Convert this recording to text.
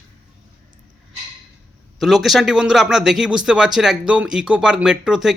তো লোকেশানটি বন্ধুরা আপনারা দেখেই বুঝতে পারছেন, একদম eco park metro থেকে।